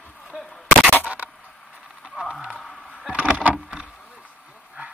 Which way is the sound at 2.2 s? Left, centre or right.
Centre.